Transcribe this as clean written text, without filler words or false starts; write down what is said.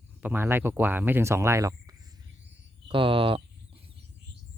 ประมาณไร่กว่าๆไม่ถึง2ไร่หรอก ก็